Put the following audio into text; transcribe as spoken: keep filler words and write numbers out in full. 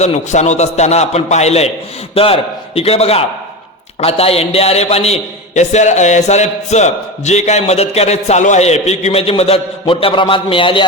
नुकसान होत असताना आपण पाहिलंय. तर इकडे बघा, आता N D R F आणि S R S R एफचं जे काय मदत कार्य चालू आहे, पीक विम्याची मदत मोठ्या प्रमाणात मिळाली.